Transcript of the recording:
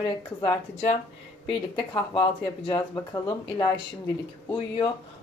Börek kızartacağım. Birlikte kahvaltı yapacağız bakalım. İlay şimdilik uyuyor.